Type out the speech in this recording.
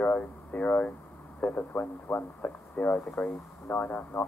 0, surface wind 160 degrees, 9 knots.